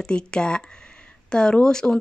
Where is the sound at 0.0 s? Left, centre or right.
Centre.